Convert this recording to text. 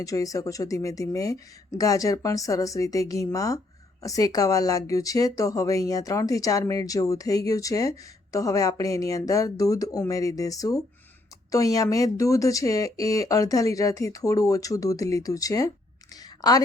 જોઈ શકો છો, ધીમે ધીમે ગાજર પણ સરસ રીતે ઘીમાં શેકાવા લાગ્યું છે. તો હવે અહીંયા 3થી 4 મિનિટ જેવું થઈ ગયું છે. તો હવે આપણે એની અંદર દૂધ ઉમેરી દઈશું. તો અહીંયા મેં દૂધ છે એ અડધા લીટરથી થોડું ઓછું દૂધ લીધું છે. આ.